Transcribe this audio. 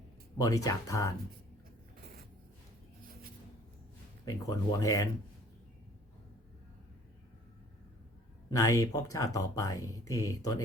บริจาคทาน เป็นคนหวงแหน ในภพชาติต่อไปที่ตน